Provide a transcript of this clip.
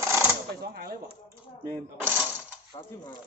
เอาไปสองหางเลยบ่ แม่น 35